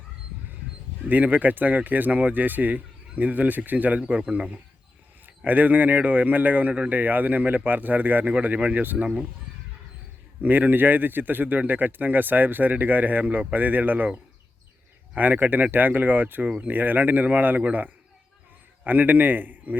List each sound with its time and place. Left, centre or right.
1.0 s speech: right
5.5 s speech: right
10.4 s speech: right